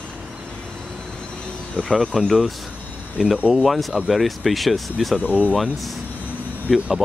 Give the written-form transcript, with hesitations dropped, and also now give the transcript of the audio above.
The private condos in the old ones are very spacious. These are the old ones, built about